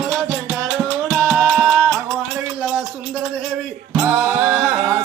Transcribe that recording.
అగో అడవిల్లవ సుందరదేవి.